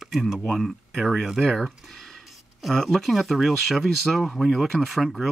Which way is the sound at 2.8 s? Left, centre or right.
Centre.